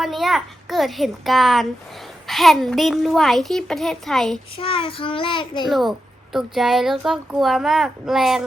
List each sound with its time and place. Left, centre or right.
0.0 s a child's voice: centre
4.5 s a child's voice: centre
5.6 s speech: centre